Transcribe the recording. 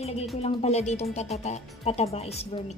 Ilagay ko lang pala ditong pataba is.